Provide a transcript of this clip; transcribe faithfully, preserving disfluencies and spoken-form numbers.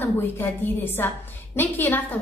Way kaa diideysaa ninkii naagta.